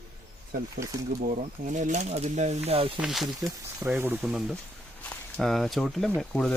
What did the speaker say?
Sulphur, zinc, boron അങ്ങനെയെല്ലാം അതിന്റെ ആവശ്യമനുസരിച്ച് സ്പ്രേ കൊടുക്കുന്നുണ്ട്. ചുവട്ടിലും കൂടുതൽ.